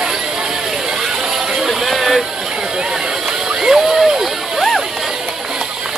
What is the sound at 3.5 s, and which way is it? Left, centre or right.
Music, centre.